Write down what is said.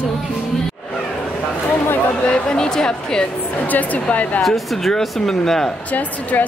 So cute. Oh my god, babe, I need to have kids just to buy that. Just to dress them in that. Just to dress.